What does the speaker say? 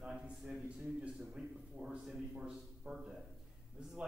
1972, just a week before her 71st birthday. This is why.